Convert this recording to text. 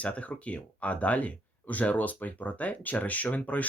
років, а далі вже розповідь про те, через що він пройшов.